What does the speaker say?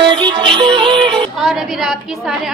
और अभी रात की 8:30।